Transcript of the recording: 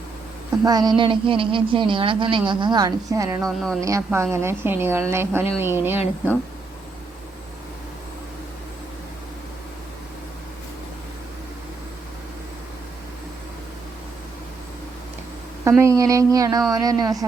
അപ്പോൾ അതിനിടയ്ക്ക് എനിക്ക് ചെടികളൊക്കെ നിങ്ങൾക്ക് കാണിച്ചു തരണമെന്ന് തോന്നി. അപ്പോൾ അങ്ങനെ ചെടികളുടെയൊക്കെ ഒരു വീഡിയോ എടുത്തു. അപ്പോൾ ഇങ്ങനെയൊക്കെയാണ് ഓരോ ദിവസം.